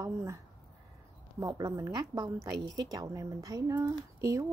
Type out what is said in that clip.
Bông nè. Một là mình ngắt bông, tại vì cái chậu này mình thấy nó yếu.